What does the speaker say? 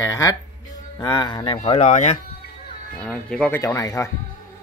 Hết. Anh em khỏi lo nhé. Chỉ có cái chỗ này thôi.